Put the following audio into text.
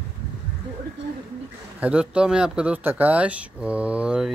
है दोस्तों, मैं आपका दोस्त आकाश और।